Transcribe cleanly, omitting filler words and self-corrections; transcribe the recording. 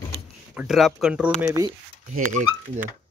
Draft control में भी है एक इधर।